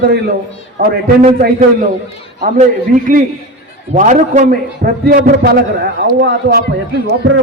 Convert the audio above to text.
ಇಲ್ಲೋ, ಅವ್ರ ಅಟೆಂಡೆನ್ಸ್ ಐತೋ ಇಲ್ಲೋ. ಆಮೇಲೆ ವೀಕ್ಲಿ, ವಾರಕ್ಕೊಮ್ಮೆ ಪ್ರತಿಯೊಬ್ಬರು ಪಾಲಕರು, ಅವ್ವ ಅಥವಾ ಅಪ್ಪ, ಅಟ್ಲೀಸ್ಟ್ ಒಬ್ಬರ.